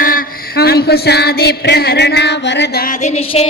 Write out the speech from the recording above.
అంకుశాది ప్రహరణ వరదాది.